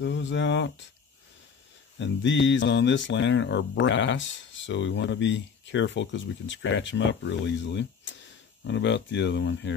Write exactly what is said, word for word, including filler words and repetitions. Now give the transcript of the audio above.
Those out. And these on this lantern are brass, so we want to be careful because we can scratch them up real easily. What about the other one here?